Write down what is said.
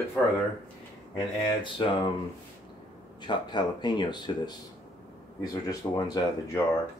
Bit further and add some chopped jalapenos to this. These are just the ones out of the jar.